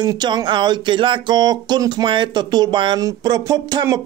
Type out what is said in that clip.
ចង់ឲ្យកីឡាករគុនខ្មែរទទួលបានប្រភពថាម